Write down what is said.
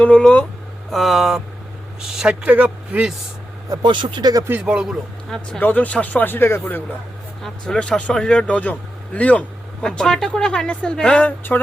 হলো 60 টাকা পিস, 65 টাকা পিস বড়গুলো। ডজন 780 টাকা করে এগুলো। এগুলো 780 টাকা dozen, Leone company. 6টা করে হয় না সেল? হ্যাঁ, 6টা।